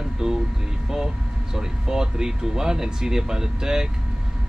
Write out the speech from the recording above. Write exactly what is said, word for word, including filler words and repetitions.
Two, three, four. Sorry, four, three, two, one, and senior pilot tag.